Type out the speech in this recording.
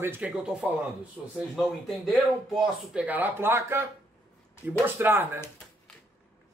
De quem que eu estou falando. Se vocês não entenderam, posso pegar a placa e mostrar, né?